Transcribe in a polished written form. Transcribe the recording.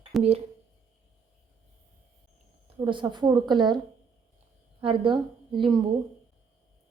थोडासा food colour, अर्ध लिंबू.